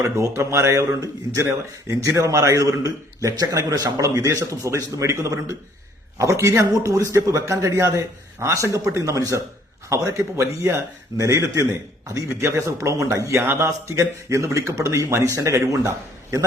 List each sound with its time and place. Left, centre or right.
0.2 s a man's voice: right
13.7 s a man's voice: right